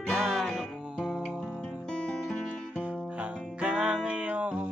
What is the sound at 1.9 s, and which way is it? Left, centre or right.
Music, centre.